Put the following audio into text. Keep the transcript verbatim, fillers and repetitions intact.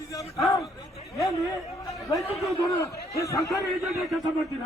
ಹಾ? ಏನ್ರಿ ರೈತರು ಸರ್ಕಾರಿ ಏಜೆಂಟ್ ಕೆಲಸ ಮಾಡ್ತೀರಾ?